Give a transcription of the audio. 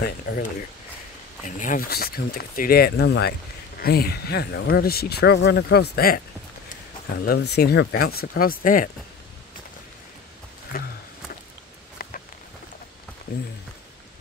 Earlier, and now I've just come through that, and I'm like, man, how in the world did she trail run across that? I love seeing her bounce across that.